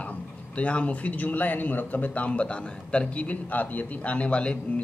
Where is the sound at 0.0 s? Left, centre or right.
Left.